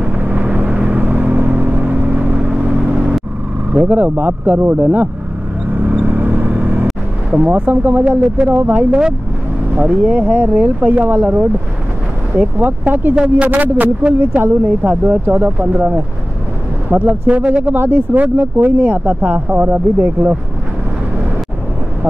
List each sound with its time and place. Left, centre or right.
0.0 s vehicle: right
3.7 s speech: right
5.7 s vehicle: right
8.5 s speech: right
13.1 s speech: right
16.9 s speech: right
17.7 s speech: right